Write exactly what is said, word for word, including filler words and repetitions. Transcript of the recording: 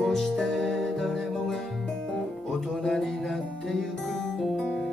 うして誰もが大人になってゆく。